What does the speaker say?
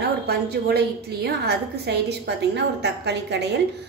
ஒரு பஞ்சு போல் இட்லியும் அதுக்கு சைடிஷ் பார்த்தீங்கன்னா ஒரு தக்காளி கடையல்.